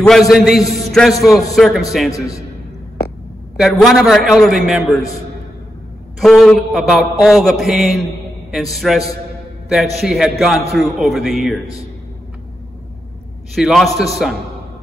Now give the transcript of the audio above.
It was in these stressful circumstances that one of our elderly members told about all the pain and stress that she had gone through over the years. She lost a son.